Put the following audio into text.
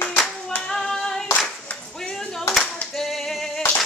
Wife will know nothing.